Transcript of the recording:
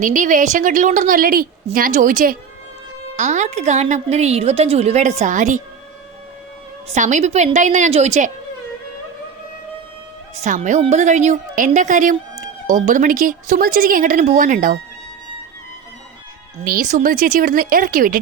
നിന്റെ ഈ വേഷം കെട്ടലുകൊണ്ടൊന്നും അല്ലടി ഞാൻ ചോദിച്ചേ. ആർക്ക് കാണണം നിന്റെ 25 ഉലുവയുടെ സാരി? സമയം ഇപ്പൊ എന്തായിന്നാ ഞാൻ ചോദിച്ചേ? സമയം 9 കഴിഞ്ഞു. എന്താ കാര്യം? 9 മണിക്ക് സുമതി ചേച്ചിക്ക് എങ്ങോട്ടിനും പോവാനുണ്ടോ? നീ സുമതി ചേച്ചി ഇവിടുന്ന് ഇറക്കി വിട്ടിട്ട്.